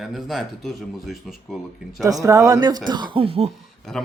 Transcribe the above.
Я не знаю, ти теж музичну школу кінчала. Та справа але не в все-таки. тому.